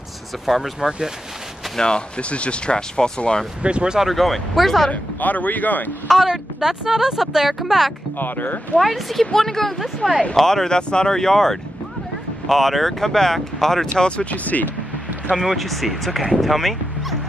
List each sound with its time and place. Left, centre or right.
0.7 s speech: centre
1.8 s speech: left
3.6 s speech: right
4.0 s speech: centre
4.9 s speech: left
6.0 s speech: centre
8.2 s speech: left
8.7 s speech: centre
13.9 s speech: left
14.3 s speech: left
15.3 s speech: centre